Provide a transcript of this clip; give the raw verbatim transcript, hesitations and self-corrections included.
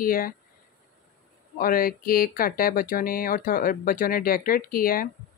है और केक काटा है बच्चों ने और बच्चों ने डेकोरेट किया है।